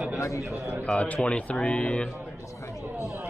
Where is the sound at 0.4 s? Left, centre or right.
Right.